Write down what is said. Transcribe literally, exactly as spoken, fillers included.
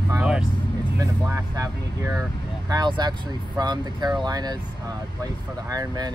Kyle, it's, it's been a blast having you here. Yeah. Kyle's actually from the Carolinas, uh, plays for the Ironmen.